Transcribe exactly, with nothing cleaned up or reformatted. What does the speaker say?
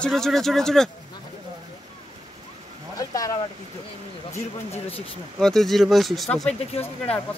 छिटो छिटो छिटो छिटो। Zero point zero सिक्समा। अँ त्यो zero point six. सबै देखियोस् कि केटाहरू।